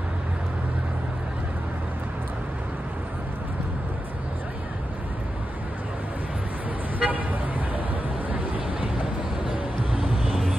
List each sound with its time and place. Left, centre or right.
7.0 s vehicle: right
9.9 s vehicle: centre